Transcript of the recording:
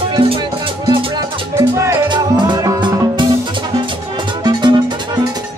Si encuentras una flaca que fuera ahora.